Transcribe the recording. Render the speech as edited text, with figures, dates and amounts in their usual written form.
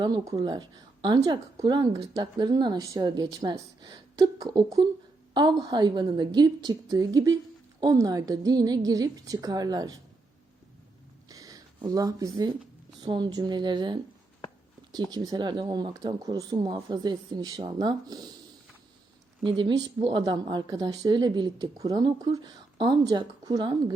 Okurlar. Ancak Kur'an gırtlaklarından aşağı geçmez. Tıpkı okun av hayvanına girip çıktığı gibi onlar da dine girip çıkarlar. Allah bizi son cümlelerin ki kimselerden olmaktan korusun, muhafaza etsin inşallah. Ne demiş? Bu adam arkadaşlarıyla birlikte Kur'an okur ancak Kur'an